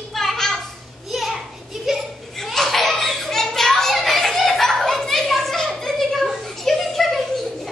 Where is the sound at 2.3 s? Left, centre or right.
Centre.